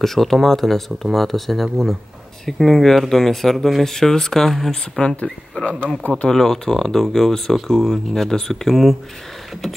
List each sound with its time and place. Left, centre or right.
0.0 s speech: centre
5.1 s speech: centre
6.3 s speech: centre